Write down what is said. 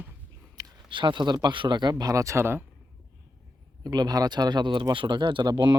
৭,৫০০ টাকা ভাড়া ছাড়া। এগুলো ভাড়া ছাড়া ৭,৫০০ টাকা। যারা বন্যা।